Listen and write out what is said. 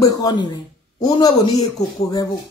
Ekhọe ni mwẹ. Unu ẹvbo ni ye koko vbe ẹvbo.